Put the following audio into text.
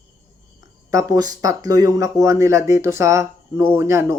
Tapos tatlo yung nakuha nila dito sa noo niya.